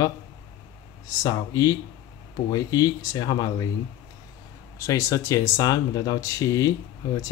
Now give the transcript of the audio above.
少1，补回1，所以号码0。所以10减3，我们得到7，2。